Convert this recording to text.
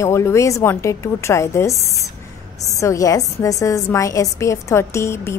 Always wanted to try this. So yes, this is my SPF 30